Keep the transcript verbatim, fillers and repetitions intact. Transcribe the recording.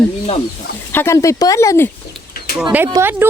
พากันไปเปิดแล้วนี่ ได้เปิดดู